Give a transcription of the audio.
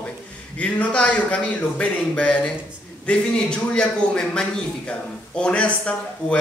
Il notaio Camillo Benimbene definì Giulia come magnifica, onesta,